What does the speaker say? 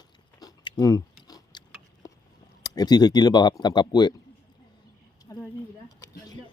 FC เคยกินหรือเปล่าครับตำกับกล้วย อร่อยดีนะ